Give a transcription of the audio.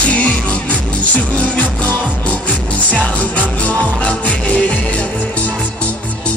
Sul mio corpo che si abbandona a te.